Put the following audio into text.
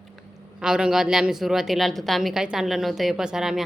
औरंगाबादला आम्ही सुरुवातीला आलो तर आम्ही काहीच आणलं नव्हतं. हे पसारा आम्ही.